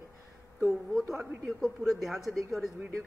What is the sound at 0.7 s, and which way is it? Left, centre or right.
A woman's voice, centre.